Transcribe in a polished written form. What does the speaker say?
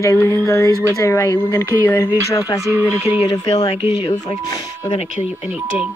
Day we can go these woods right. We're gonna kill you if you trespass. We're gonna kill you to feel like you like we're gonna kill you any day.